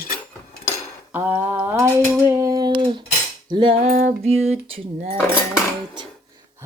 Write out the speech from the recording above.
I will love you tonight.